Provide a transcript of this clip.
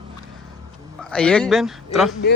આ એક બેન ત્રણ. બે.